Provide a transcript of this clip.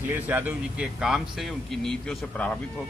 अखिलेश यादव जी के काम से, उनकी नीतियों से प्रभावित होकर।